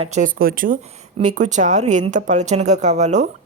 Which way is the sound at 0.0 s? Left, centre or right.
Right.